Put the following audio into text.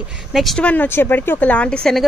Next one వచ్చేప్పటికి ఒకలాంటి శనగ.